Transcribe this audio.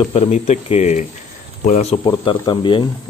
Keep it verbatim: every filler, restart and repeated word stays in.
Permite que pueda soportar también.